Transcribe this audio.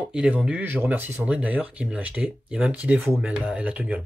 Il est vendu. Je remercie Sandrine d'ailleurs qui me l'a acheté. Il y avait un petit défaut, mais elle a tenu à le